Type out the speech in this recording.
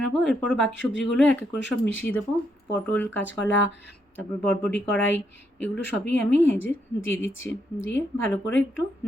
নেবো। এরপরে বাকি সবজিগুলো এক এক করে সব মিশিয়ে দেবো। পটল, কাঁচকলা, তারপর বরবটি কড়াই, এগুলো সবই আমি এই যে দিয়ে দিচ্ছি। দিয়ে ভালো করে একটু।